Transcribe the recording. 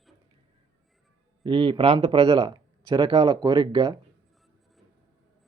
ఈ ప్రాంత ప్రజల చిరకాల కోరికగా.